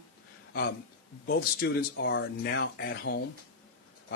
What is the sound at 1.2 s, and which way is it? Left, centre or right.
A man's voice, left.